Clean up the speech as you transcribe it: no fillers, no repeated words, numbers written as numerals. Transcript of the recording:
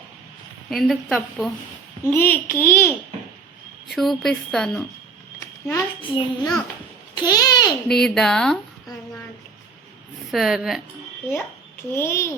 ఎందుకు తప్పు? నీకి. చూపిస్తాను. నా చిన్న. నీదా? సరే. కి.